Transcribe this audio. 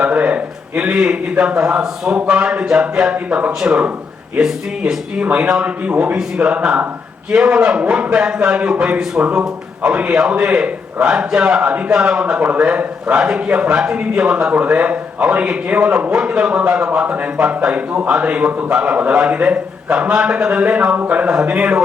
ಆದ್ರೆ ಇಲ್ಲಿ ಇದ್ದಂತಹ ಸೋಕಾಲ್ಡ್ ಜಾತ್ಯತೀತ ಪಕ್ಷಗಳು SC, ST, minority, OBC ಗಳನ್ನ ಕೇವಲ ವೋಟ್ ಬ್ಯಾಂಕ್ ಆಗಿ ಉಪಯೋಗಿಸಿಕೊಂಡು ಅವರಿಗೆ ಯಾವುದೇ ರಾಜ್ಯ ಅಧಿಕಾರವನ್ನ ಕೊಡದೆ, ರಾಜಕೀಯ ಪ್ರಾತಿನಿಧ್ಯವನ್ನ ಕೊಡದೆ, ಅವರಿಗೆ ಕೇವಲ ವೋಟ್ಗಳು ಬಂದಾಗ ಮಾತ್ರ ನೆನಪಾಗ್ತಾ ಇತ್ತು. ಆದ್ರೆ ಇವತ್ತು ಕಾಲ ಬದಲಾಗಿದೆ. ಕರ್ನಾಟಕದಲ್ಲೇ ನಾವು ಕಳೆದ 17